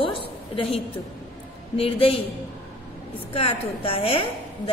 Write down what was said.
दोष रहित। निर्दयी, इसका अर्थ होता है।